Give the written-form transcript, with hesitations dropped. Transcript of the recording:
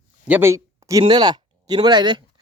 อย่าไปกินเด้อล่ะ กินบ่ได้เด้